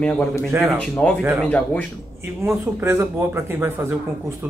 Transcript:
Agora também, dia 29 também de agosto. E uma surpresa boa para quem vai fazer o concurso do